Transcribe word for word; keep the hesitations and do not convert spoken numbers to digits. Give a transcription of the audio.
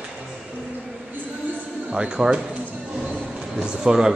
iCard. This is the photo I